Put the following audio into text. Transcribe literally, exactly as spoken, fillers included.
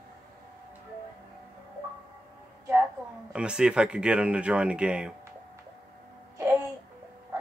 Jackal. I'm gonna see if I could get him to join the game. Okay.